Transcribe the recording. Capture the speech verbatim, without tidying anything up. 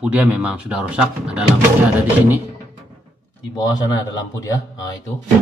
Lampu dia memang sudah rusak. Ada lampu dia ada di sini. Di bawah sana ada lampu dia. Nah, itu.